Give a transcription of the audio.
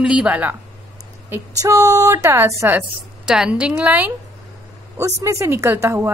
इमली वाला एक छोटा सा स्टैंडिंग लाइन, उसमें से निकलता हुआ।